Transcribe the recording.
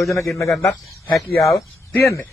ප්‍රයෝජන ගෙන්න ගන්නත් හැකියාව තියෙන්නේ.